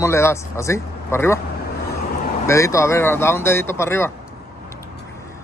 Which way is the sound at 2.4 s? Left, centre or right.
Centre.